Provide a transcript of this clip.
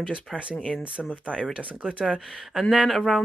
I'm just pressing in some of that iridescent glitter, and then around